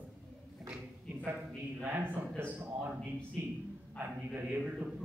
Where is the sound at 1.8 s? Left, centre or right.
Right.